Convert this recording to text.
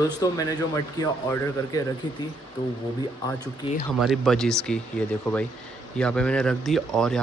दोस्तों मैंने जो मटकियाँ ऑर्डर करके रखी थी तो वो भी आ चुकी है हमारी बजीज़ की। ये देखो भाई यहाँ पे मैंने रख दी और यहाँ।